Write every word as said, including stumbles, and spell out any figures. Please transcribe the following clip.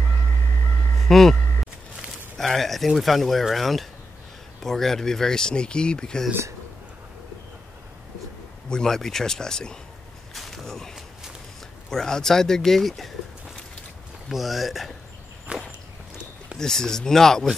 Hmm. All right, I think we found a way around, but we're gonna have to be very sneaky because we might be trespassing. Um, we're outside their gate, but this is not with.